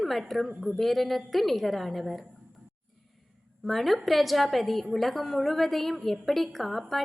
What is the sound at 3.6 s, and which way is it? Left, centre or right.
A woman's voice, centre.